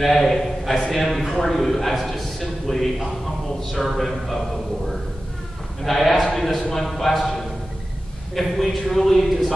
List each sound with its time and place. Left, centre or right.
0.0 s a man's voice: centre
5.9 s a man's voice: centre
6.1 s a man's voice: centre
6.7 s a man's voice: centre